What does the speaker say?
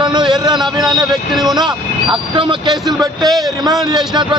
ఎర్ర నవీన్ అనే వ్యక్తిని కూడా అక్రమ కేసులు పెట్టి రిమాండ్ చేసినటువంటి.